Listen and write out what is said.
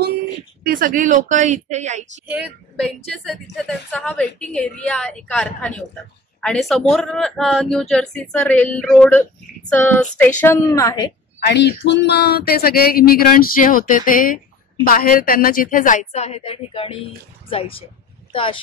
ती सगळी लोक इथे यायची. हे बेंचेस आहेत, इथे त्यांचा हा वेटिंग एरिया एका अर्थाने होता. आणि समोर न्यू जर्सीचं रेल रोडचं स्टेशन आहे आणि इथून मग ते सगळे इमिग्रंट्स जे होते ते बाहेर त्यांना जिथे जायचं आहे त्या ठिकाणी जायचे. तर अशी.